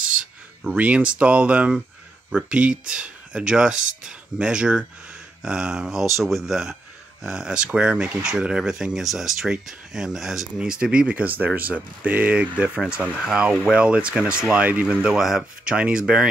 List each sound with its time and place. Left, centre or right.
0.7 s speech: centre
13.2 s speech: centre
15.1 s speech: centre